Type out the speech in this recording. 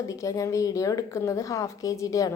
ശ്രദ്ധിക്കുക, ഞാൻ വീഡിയോ എടുക്കുന്നത് ഹാഫ് kgയുടെ ആണ്.